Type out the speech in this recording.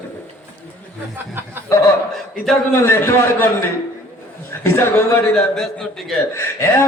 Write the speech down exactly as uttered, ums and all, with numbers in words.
এটা কোনো নেটওয়ার্ক নেই, এটা গৌহাটি না, ব্যস্ত টিকে।